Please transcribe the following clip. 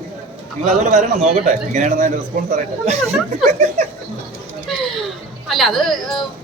നിങ്ങൾ അതുപോലെ വരണം, നോക്കട്ടെ എങ്ങനെയാണെന്ന് അതിന്റെ റെസ്പോൺസ് അറിയട്ടെ. അല്ല, അത്.